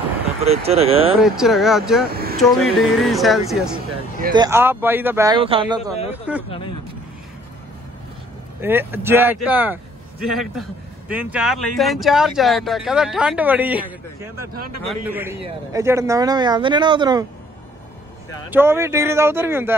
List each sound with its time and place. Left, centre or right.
0.4 s speech: centre
1.1 s a man's voice: centre
2.0 s a sound: right
2.3 s a man's voice: centre
8.5 s a man's voice: centre
18.5 s a man's voice: centre